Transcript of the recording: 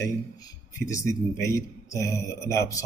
في تسديد من بعيد، لاعب.